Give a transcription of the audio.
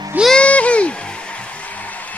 Yee!